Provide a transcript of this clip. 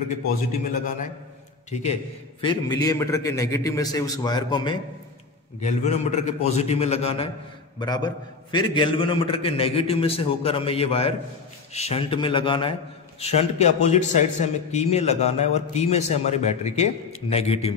के पॉजिटिव में लगाना है, ठीक है। फिर मिलीमीटर के नेगेटिव में से उस वायर को हमें गैल्वेनोमीटर के पॉजिटिव में लगाना है, बराबर। फिर गैल्वेनोमीटर के नेगेटिव में से होकर हमें ये वायर शंट में लगाना है, शंट के अपोजिट साइड से हमें की में लगाना है और की में से हमारी बैटरी के नेगेटिव।